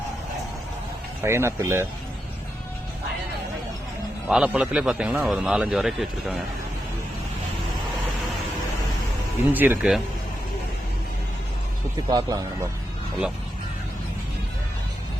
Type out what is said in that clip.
Pineapple, வாழைப்பழத்திலே பார்த்தீங்கன்னா ஒரு 4-5 variety வச்சுருக்காங்க. இஞ்சி இருக்கு. சுற்றி பார்க்கலாங்க நம்ம உள்ள.